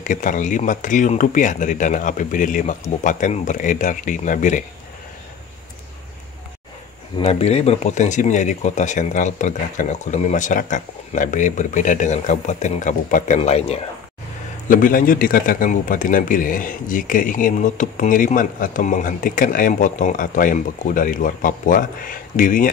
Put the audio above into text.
Sekitar 5 triliun rupiah dari dana APBD 5 kabupaten beredar di Nabire. Nabire berpotensi menjadi kota sentral pergerakan ekonomi masyarakat. Nabire berbeda dengan kabupaten-kabupaten lainnya. Lebih lanjut dikatakan Bupati Nabire, jika ingin menutup pengiriman atau menghentikan ayam potong atau ayam beku dari luar Papua, dirinya